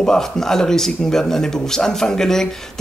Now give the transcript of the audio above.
Beobachten, alle Risiken werden an den Berufsanfang gelegt.